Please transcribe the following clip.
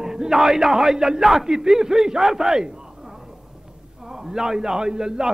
ला इलाहा इल्लल्लाह की तीसरी शर्त है। ला इलाहा इल्लल्लाह।